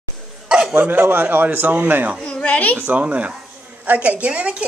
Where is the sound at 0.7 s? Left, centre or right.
Right.